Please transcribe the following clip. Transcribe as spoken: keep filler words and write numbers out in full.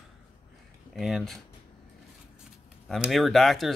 And I mean, they were doctors.